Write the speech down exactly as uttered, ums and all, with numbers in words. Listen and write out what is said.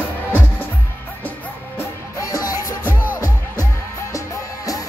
Are you ready to jump?